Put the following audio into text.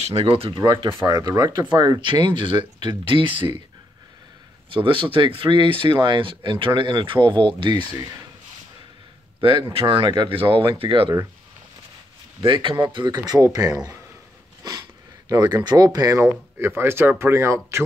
And they go through the rectifier. The rectifier changes it to DC. So this will take 3 AC lines and turn it into 12 volt DC. That in turn, I got these all linked together. They come up to the control panel. Now the control panel, if I start putting out too